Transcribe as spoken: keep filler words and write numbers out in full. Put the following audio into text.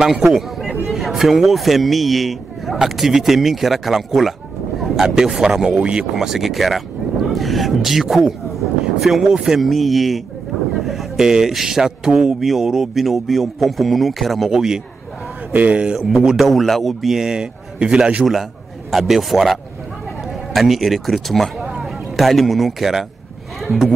Kalanko, fɛn o fɛn min ye activité min kɛra kalanko la, a bɛɛ fɔra mɔgɔw ye, kɔmasegin kɛra. Jiko, fɛn o fɛn min ye eh, château ou bien robinet ou bien pompe minnu kɛra mɔgɔw ye eh, bugudaw la ou bien village la, a bɛɛ fɔra. Ani recrutement taali minnu kɛra dugu.